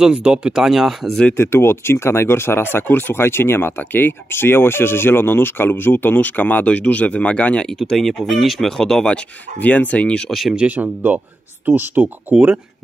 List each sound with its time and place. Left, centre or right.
0.0 s speech: centre
1.3 s speech: left
7.6 s speech: centre
9.6 s speech: left
10.7 s speech: right